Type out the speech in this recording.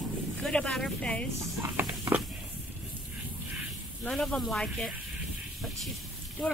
good about her face. None of them like it, but she's doing.